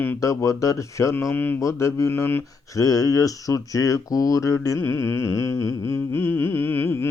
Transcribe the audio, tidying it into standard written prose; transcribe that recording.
తవ దర్శనం బుదవినన్ శ్రేయస్సు చేకూరడిన్.